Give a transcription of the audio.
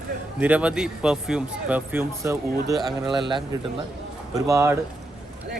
നിരവധി പെർഫ്യൂംസ്, ഊത് അങ്ങനെയുള്ള എല്ലാം കിട്ടുന്ന ഒരുപാട്.